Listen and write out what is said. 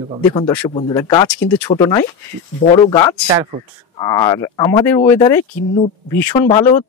দেখুন দর্শক বন্ধুরা, গাছ কিন্তু ছোট নয়, বড় গাছ, 4 ফুট। আর আমাদের ওয়েদারে কিন্নু ভীষণ ভালো।